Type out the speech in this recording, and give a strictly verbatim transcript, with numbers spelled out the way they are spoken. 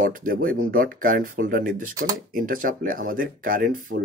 Dot দেবো এবং dot current folder নির্দেশ করে এন্টার চাপলে আমাদের কারেন্ট ফোল্ডার।